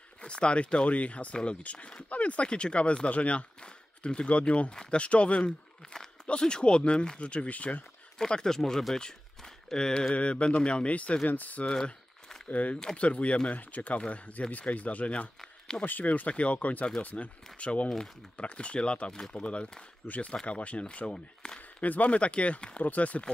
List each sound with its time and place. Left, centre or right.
0.2 s speech: left
8.3 s speech: centre
10.1 s speech: left
21.8 s speech: left